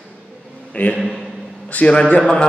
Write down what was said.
Ya. Si raja